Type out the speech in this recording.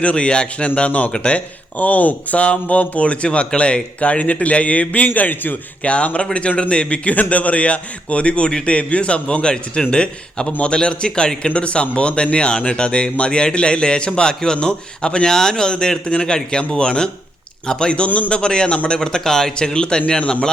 ഒരു റിയാക്ഷൻ എന്താന്ന് നോക്കട്ടെ. ഓ, സംഭവം പൊളിച്ച് മക്കളെ, കഴിഞ്ഞിട്ടില്ല. എബിയും കഴിച്ചു. ക്യാമറ പിടിച്ചുകൊണ്ടിരുന്ന എബിക്കും എന്താ പറയുക, കൊതി കൂടിയിട്ട് എബിയും സംഭവം കഴിച്ചിട്ടുണ്ട്. അപ്പം മുതലിറച്ചി കഴിക്കേണ്ട ഒരു സംഭവം തന്നെയാണ് കേട്ടോ. അതെ, മതിയായിട്ടില്ല, ലേശം ബാക്കി വന്നു. അപ്പം ഞാനും അത് എടുത്ത് ഇങ്ങനെ കഴിക്കാൻ പോവാണ്. അപ്പോൾ ഇതൊന്നും എന്താ പറയുക, നമ്മുടെ ഇവിടുത്തെ കാഴ്ചകളിൽ തന്നെയാണ് നമ്മൾ.